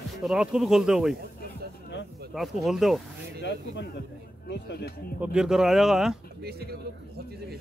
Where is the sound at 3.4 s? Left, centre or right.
Left.